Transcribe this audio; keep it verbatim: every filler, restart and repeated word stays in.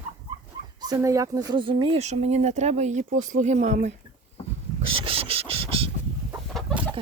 Все ніяк не зрозуміє, що мені не треба її послуги мами. Кш-кш-кш-кш-кш.